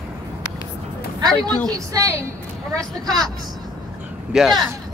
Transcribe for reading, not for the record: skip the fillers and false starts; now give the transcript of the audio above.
Everyone keeps saying, arrest the cops. Yes. Yeah.